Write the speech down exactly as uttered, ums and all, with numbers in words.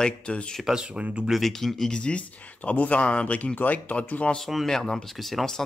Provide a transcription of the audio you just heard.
Je sais pas, sur une W King X dix, t'auras beau faire un breaking correct, t'auras toujours un son de merde, hein, parce que c'est l'enceinte.